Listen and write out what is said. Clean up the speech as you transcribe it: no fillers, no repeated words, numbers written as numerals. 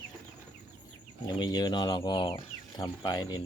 ยังไม่เยอะเนาะเราก็ทำไปเรียน